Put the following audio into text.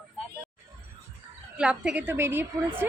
Club থেকে তো বেরিয়ে পড়েছে।